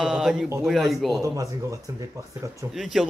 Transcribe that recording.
이거 뭐야 이거. 얻어맞은 것 같은데 박스가 좀. 이렇게.